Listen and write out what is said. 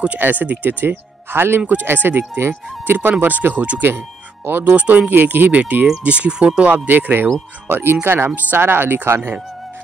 कुछ ऐसे दिखते थे, हाल ही में कुछ ऐसे दिखते हैं, 53 वर्ष के हो चुके हैं। और दोस्तों इनकी एक ही बेटी है जिसकी फ़ोटो आप देख रहे हो और इनका नाम सारा अली खान है।